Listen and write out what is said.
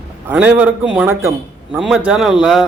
அனைவருக்கும் வணக்கம். நம்ம சேனலில்.